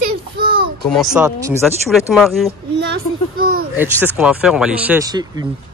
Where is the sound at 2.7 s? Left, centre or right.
Right.